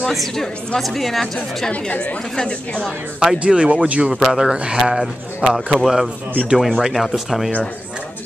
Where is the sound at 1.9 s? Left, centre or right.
Left.